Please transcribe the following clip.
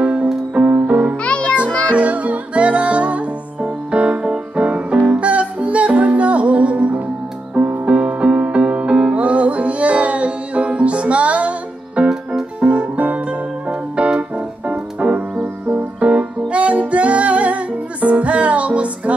Hey, Oma. That I have never known. Oh yeah, you smile, and then the spell was.